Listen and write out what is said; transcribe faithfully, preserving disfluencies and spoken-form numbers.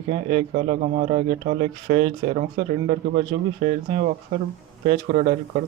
है एक अलग हमारा गेट एक फेज है। मकसद रेंडर के बाद जो भी फेज हैं वो अक्सर पेज को रिडायरेक्ट करते।